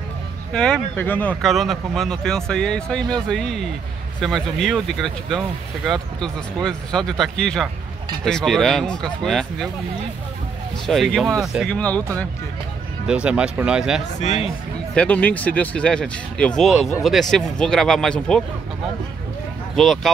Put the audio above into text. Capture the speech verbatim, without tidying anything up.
É, pegando carona com o Mano Tensa aí, é isso aí mesmo aí. Ser mais humilde, gratidão, ser grato por todas as coisas. Só de estar aqui já não tem valor nenhum com as coisas, né? Entendeu? E isso aí, seguimos, seguimos na luta, né? Porque Deus é mais por nós, né? Sim. Até domingo, se Deus quiser, gente. Eu vou, eu vou descer, vou gravar mais um pouco. Tá bom. Colocar.